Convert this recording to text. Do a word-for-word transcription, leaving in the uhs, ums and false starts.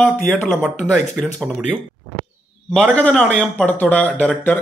தியேட்டர்ல மட்டும்தான் எக்ஸ்பீரியன்ஸ் பண்ண முடியும். மரகத நாணயம் படத்தோட டைரக்டர்.